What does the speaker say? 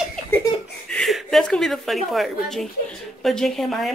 That's gonna be the funny part with Jink. But Jinkam, I am.